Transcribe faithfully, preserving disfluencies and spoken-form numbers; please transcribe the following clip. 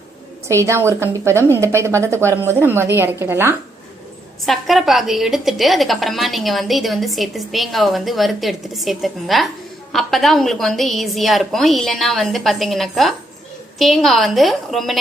So இதுதான் ஒரு கம்பி பதம். இந்த ப- பதத்துக்கு வரும்போது நம்ம வந்து இறக்கிடலாம். சர்க்கரை பாகு எடுத்துட்டு அதுக்கப்புறமா நீங்கள் வந்து இது வந்து சேர்த்து தேங்காவை வந்து வறுத்து எடுத்துட்டு சேர்த்துக்குங்க. அப்போ தான் உங்களுக்கு வந்து ஈஸியாக இருக்கும். இல்லைன்னா வந்து பார்த்தீங்கன்னாக்கா தேங்காய் வந்து ரொம்ப.